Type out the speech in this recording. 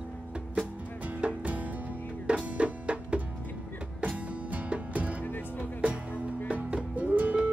And they still got that rubber band.